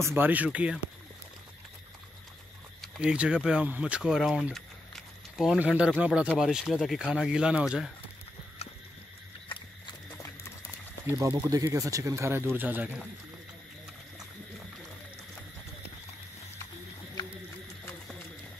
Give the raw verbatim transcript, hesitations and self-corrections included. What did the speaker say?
बारिश रुकी है। एक जगह पे हम मुझको अराउंड पौन घंटा रुकना पड़ा था बारिश के लिए, ताकि खाना गीला ना हो जाए। ये बाबू को देखिए कैसा चिकन खा रहा है दूर जा जाके।